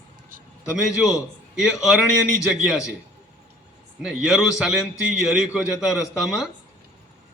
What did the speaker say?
તમે જો, એ અરણ્યની જગ્યા છે ને, યરુસાલેમથી યરીખો જતા રસ્તામાં.